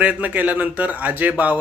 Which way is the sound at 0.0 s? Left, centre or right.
Centre.